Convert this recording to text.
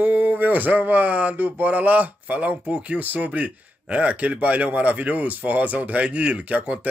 Meus amados, bora lá falar um pouquinho sobre aquele bailão maravilhoso, forrozão do Rei Nilo, que acontece.